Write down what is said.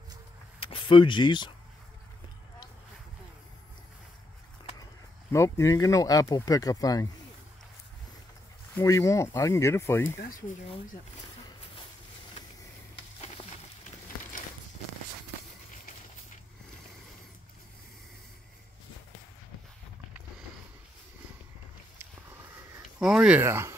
Fuji's. Nope, you ain't get no apple picker thing. What do you want? I can get it for you. Best ones are always up. Oh yeah.